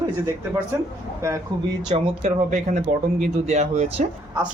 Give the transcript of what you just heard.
এই যে দেখতে পাচ্ছেন, খুবই চমৎকারভাবে এখানে বটন কিন্তু দেওয়া হয়েছে।